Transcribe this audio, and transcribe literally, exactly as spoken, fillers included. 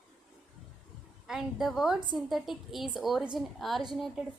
And the word synthetic is origin originated.